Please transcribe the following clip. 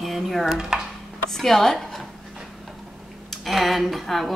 In your skillet, and we'll